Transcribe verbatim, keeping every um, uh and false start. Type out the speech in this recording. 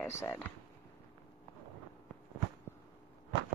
I said.